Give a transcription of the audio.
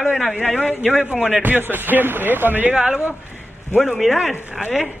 De Navidad, yo me pongo nervioso siempre, ¿eh? Cuando llega algo. Bueno, mirad, a ver.